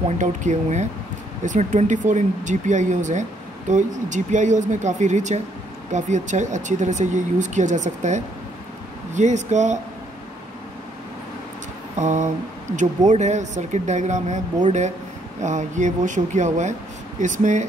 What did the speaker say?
Point out किए हुए हैं। इसमें 24 इन GPIOs हैं, तो GPIOs में काफ़ी रिच है, काफ़ी अच्छी तरह से ये यूज़ किया जा सकता है। ये इसका जो बोर्ड है, सर्किट डायग्राम है, बोर्ड है, ये वो शो किया हुआ है। इसमें।